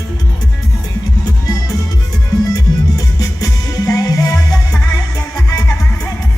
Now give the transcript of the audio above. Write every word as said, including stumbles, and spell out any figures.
ดีใจแล้วจดหมายเขียนจากไอ้ละฟังให้